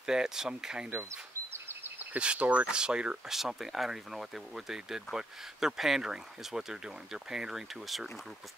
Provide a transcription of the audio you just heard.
that some kind of historic site or something. I don't even know what they did, but they're pandering is what they're doing. They're pandering to a certain group of